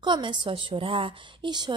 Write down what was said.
Começou a chorar e chorar.